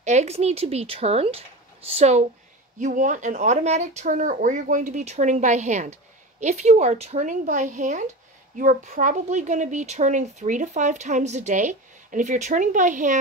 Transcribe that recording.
Eggs need to be turned, so you want an automatic turner or you're going to be turning by hand. If you are turning by hand, you are probably going to be turning 3 to 5 times a day. And if you're turning by hand,